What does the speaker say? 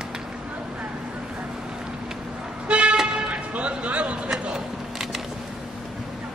车子都要往这边走。